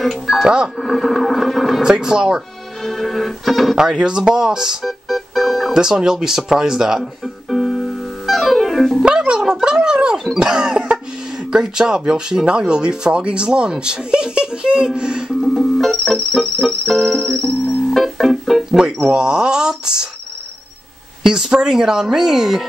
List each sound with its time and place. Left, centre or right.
0.0 s speech: centre
1.8 s speech: right
2.8 s music: centre
3.7 s speech: right
4.8 s music: centre
5.7 s speech: centre
7.0 s music: centre
9.6 s speech: right
15.4 s music: centre
18.9 s speech: right
21.2 s speech: right